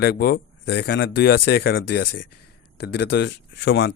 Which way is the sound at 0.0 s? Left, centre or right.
Left.